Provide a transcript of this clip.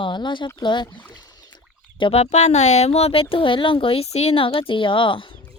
Loj tshaj plaws. Cov paj paj no muaj peb tug loj nkaus ib xib no koj txiv yom.